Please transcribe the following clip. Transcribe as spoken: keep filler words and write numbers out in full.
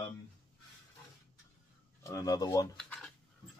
Um, and another one.